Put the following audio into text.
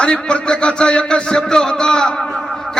आणि प्रत्येकाचा एकच शब्द होता.